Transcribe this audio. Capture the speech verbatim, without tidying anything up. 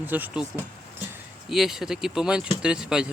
За штуку. Є ще такі поменше, тридцять п'ять.